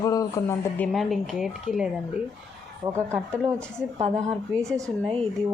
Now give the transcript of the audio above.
గొడుగుకున్నంత demand ఇంకేటికి లేదండి. ఒక కట్టలో వచ్చేసి 16 పీసెస్ ఉన్నాయి. ఇది.